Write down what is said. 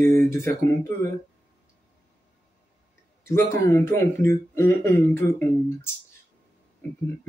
De faire comme on peut. Hein. Tu vois, quand on peut, on peut. On peut, on.